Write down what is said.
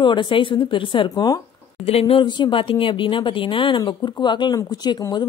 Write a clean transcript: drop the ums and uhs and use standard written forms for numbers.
Size வந்து பெருசாக இருக்கும். இதில் இன்னொரு விஷயம் பார்த்தீங்க அப்படின்னா நம்ம குறுக்கு வாக்கில் நம்ம குச்சி வைக்கும் போது.